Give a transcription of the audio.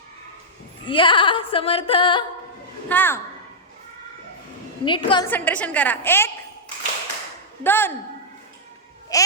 या समर्थ. हा, नीट कॉन्सन्ट्रेशन करा. एक, दोन.